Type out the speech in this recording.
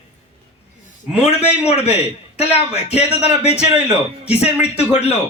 মরবেই মরবে। তাহলে খেয়ে তো তারা বেঁচে রইলো, কিসের মৃত্যু ঘটলো?